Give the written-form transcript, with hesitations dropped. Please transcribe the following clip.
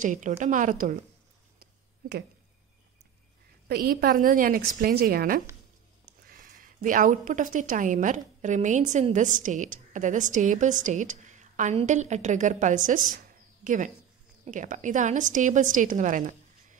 സ്റ്റേറ്റിലോട്ട് മാറത്തുള്ളൂ. Okay, അപ്പോൾ ഈ പറഞ്ഞത് ഞാൻ എക്സ്പ്ലെയിൻ ചെയ്യാണ്. The output of the timer remains in this state, അതായത് stable state, until a trigger pulse is given. Okay, അപ്പം ഇതാണ് സ്റ്റേബിൾ സ്റ്റേറ്റ് എന്ന് പറയുന്നത്.